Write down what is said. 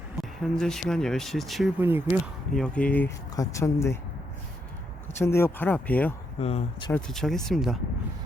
현재 시간 10시 7분이고요. 여기 가천대역 바로 앞이에요. 잘 도착했습니다.